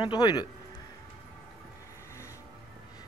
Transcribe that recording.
ロントホイール。